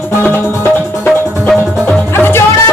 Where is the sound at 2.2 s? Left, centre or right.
Left.